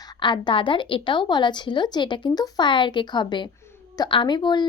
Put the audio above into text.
আর দাদার এটাও বলা ছিল যে এটা কিন্তু ফায়ার কেক হবে। তো আমি বললাম।